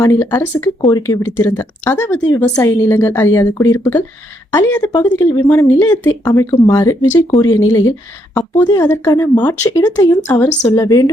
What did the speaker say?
மாநில அரசுக்கு கோரிக்கை விடுத்திருந்தார். அதாவது விவசாய நிலங்கள் அழியாத குடியிருப்புகள் அழியாத பகுதிகள் விமான நிலையத்தை அமைக்குமாறு விஜய் கூறிய நிலையில் அப்போதே அதற்கான மாற்று இடத்தையும் அவர் சொல்ல வேண்டும்.